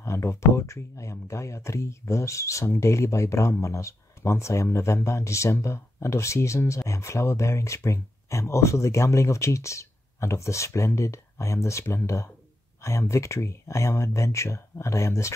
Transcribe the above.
And of poetry I am Gayatri, verse sung daily by Brahmanas. Of months I am November and December, and of seasons I am flower-bearing spring. I am also the gambling of cheats, and of the splendid I am the splendor. I am victory, I am adventure, and I am the